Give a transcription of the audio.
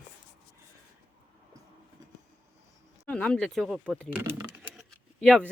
Нам для цього потрібно. Я взяла.